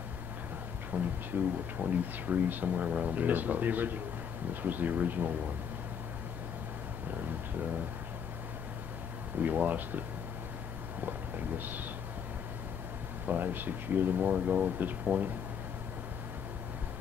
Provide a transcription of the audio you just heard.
22 or 23, somewhere around And this was the thereabouts. original one. And this was the original one. And we lost it, what, I guess 5, 6 years or more ago at this point.